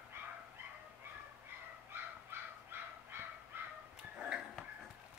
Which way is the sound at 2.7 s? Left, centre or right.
Right.